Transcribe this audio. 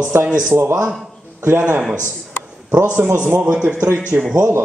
Останні слова, клянемось, просимо змовити втричі вголос.